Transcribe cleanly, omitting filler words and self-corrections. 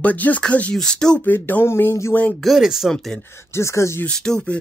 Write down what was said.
But just cause you stupid don't mean you ain't good at something. Just cause you stupid.